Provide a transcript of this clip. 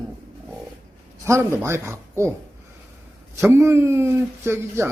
뭐 사람도 많이 봤고 전문적이지.